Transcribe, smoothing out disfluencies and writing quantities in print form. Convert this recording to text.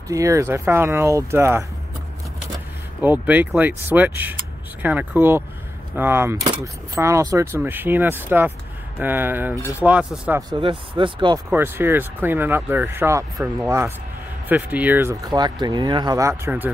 Years. I found an old Bakelite switch, which is kind of cool. We found all sorts of machinist stuff and just lots of stuff. So this golf course here is cleaning up their shop from the last 50 years of collecting, and you know how that turns